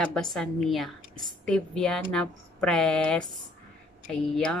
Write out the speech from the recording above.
Basan niya. Stevia na press. Ayan.